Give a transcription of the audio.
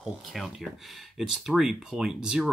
Whole count here. It's 3.0.